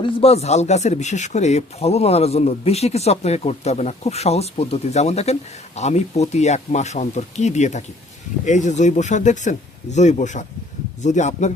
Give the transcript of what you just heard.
মরিচ বা ঝাল গাছের বিশেষ করে ফলন আনার জন্য বেশি কিছু আপনাকে করতে হবে না, খুব সহজ পদ্ধতি। যেমন দেখেন, আমি প্রতি এক মাস অন্তর কি দিয়ে থাকি, এই যে জৈব সার দেখছেন, জৈব সার যদি আপনাকে